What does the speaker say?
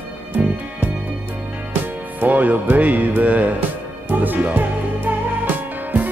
For your baby. Listen up.